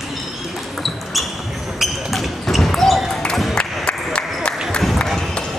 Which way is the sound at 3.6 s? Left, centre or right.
Centre.